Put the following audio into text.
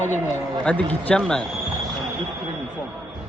Hadi gideceğim ben.